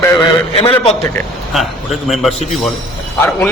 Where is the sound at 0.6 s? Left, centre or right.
Left.